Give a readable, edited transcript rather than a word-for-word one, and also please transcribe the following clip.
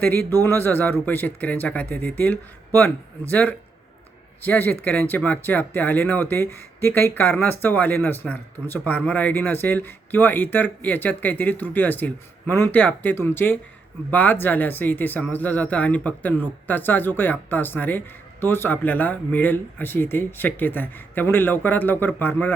तरी 2000 रुपये शेतकऱ्यांच्या खात्यात येतील. पण जर ज्या शेतकऱ्यांचे मागचे हप्ते आले नव्हते, ते काही कारणास्तव आले नसणार, तुमचं फार्मर ID नसेल किंवा इतर याच्यात काहीतरी त्रुटी असतील, म्हणून ते हप्ते तुमचे बाद झाल्याचं इथे समजलं जातं आणि फक्त नुकताचा जो काही हप्ता असणार आहे तोच आपल्याला मिळेल अशी इथे शक्यता आहे. त्यामुळे लवकरात लवकर फार्मर.